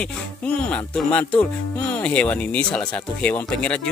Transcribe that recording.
Mantul, mantul. Hewan ini salah satu hewan pengerat.